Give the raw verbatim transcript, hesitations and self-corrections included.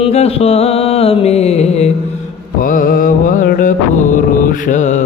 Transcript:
ಸ್ವಾಮಿ ಪವಾಡ ಪುರುಷ.